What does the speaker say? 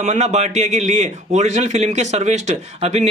तमन्ना भाटिया के लिए original film के सर्वश्रेष्ठ।